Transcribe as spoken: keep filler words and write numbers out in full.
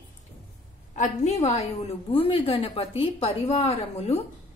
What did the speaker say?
అగ్నివాయువులు భూమి గణపతి పరివారములు.